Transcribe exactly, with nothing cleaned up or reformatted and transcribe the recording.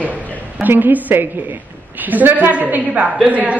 Jinky's so cute. There's no time to think about it.